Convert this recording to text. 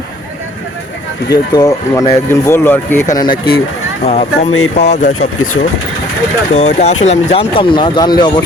যেহেতু মানে একজন বললো আর কি এখানে নাকি কমেই পাওয়া যায় সব কিছু। তো এটা আসলে আমি জানতাম না, জানলে অবশ্যই।